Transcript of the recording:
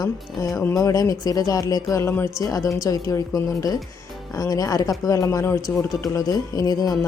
ഉമ്മ ഇവിടെ മിക്സിയുടെ ജാറിലേക്ക് വെള്ളമൊഴിച്ച് അതൊന്ന് ചുഴറ്റി ഒഴിക്കുന്നുണ്ട്. അങ്ങനെ അര കപ്പ് വെള്ളമാണ് ഒഴിച്ച് കൊടുത്തിട്ടുള്ളത്. ഇനി ഇത് നന്നായി.